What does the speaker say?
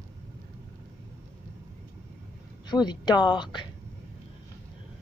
It's really dark.